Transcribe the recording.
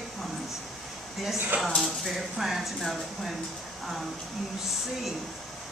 Funds. This very proud to know that when you see